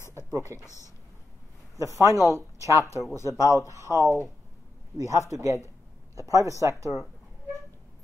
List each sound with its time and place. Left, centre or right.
0.3 s speech: right
1.8 s speech: right
2.8 s speech: left
5.3 s speech: right